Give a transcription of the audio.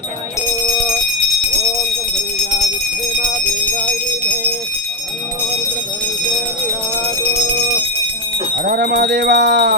Hara Hara Mahadeva.